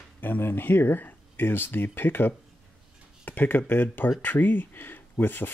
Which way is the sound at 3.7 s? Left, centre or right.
Left.